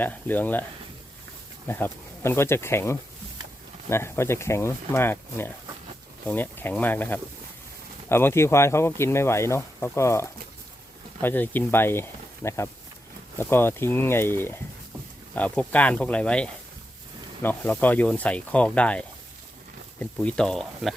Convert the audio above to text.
เหลืองแล้ว นะครับ มันก็จะแข็ง นะก็จะแข็งมากเนี่ย ตรงเนี้ยแข็งมากนะครับ บางทีควายเขาก็กินไม่ไหวเนาะเขาจะกินใบนะครับ แล้วก็ทิ้งไอ้ พวกก้านพวกอะไรไว้ เนาะแล้วก็โยนใส่คอกได้ เป็นปุ๋ยต่อนะ